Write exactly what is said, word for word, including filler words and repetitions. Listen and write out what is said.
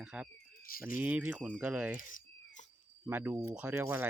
นะครับ วันนี้พี่ขุนก็เลย มาดูเขาเรียกว่าอะไร